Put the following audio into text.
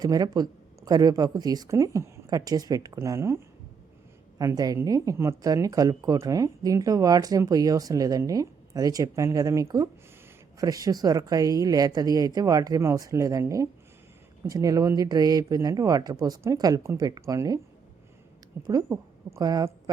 కొత్తిమీర, కరివేపాకు తీసుకుని కట్ చేసి పెట్టుకున్నాను. అంతే అండి, మొత్తాన్ని కలుపుకోవటమే. దీంట్లో వాటర్ ఏం పోయే అవసరం లేదండి. అదే చెప్పాను కదా మీకు, ఫ్రెష్ సొరకాయ లేతది అయితే వాటర్ ఏం అవసరం లేదండి. కొంచెం నిలవ ఉంది, డ్రై అయిపోయిందంటే వాటర్ పోసుకొని కలుపుకుని పెట్టుకోండి. ఇప్పుడు ఒక